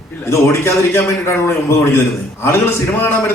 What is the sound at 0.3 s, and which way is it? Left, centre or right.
A man's voice, left.